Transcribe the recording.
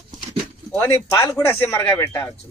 ఓని పాలు కూడా మరగా పెట్టవచ్చు.